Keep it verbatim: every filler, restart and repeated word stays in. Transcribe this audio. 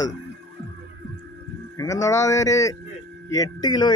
എങ്ങും തൊടാതെ ഒരു എട്ട് കിലോ.